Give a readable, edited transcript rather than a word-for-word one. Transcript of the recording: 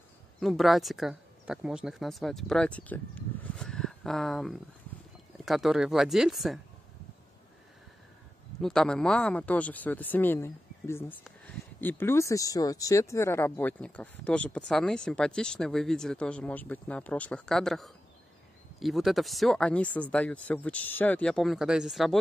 Ну, братика, так можно их назвать, братики, которые владельцы. Ну, там и мама тоже, все это семейный бизнес. И плюс еще четверо работников. Тоже пацаны симпатичные, вы видели тоже, может быть, на прошлых кадрах. И вот это все они создают, все вычищают. Я помню, когда я здесь работала,